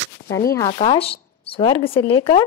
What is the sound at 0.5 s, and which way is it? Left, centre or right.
Speech, centre.